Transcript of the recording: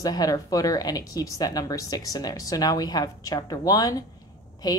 The header footer, and it keeps that number 6 in there. So now we have chapter 1, page.